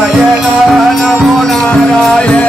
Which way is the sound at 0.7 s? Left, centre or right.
Centre.